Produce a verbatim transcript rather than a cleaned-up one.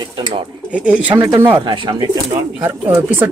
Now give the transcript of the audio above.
একটা নর। এই- এই সামনেরটা নর। হ্যাঁ, সামনে একটা নর। আর আহ, পিছন।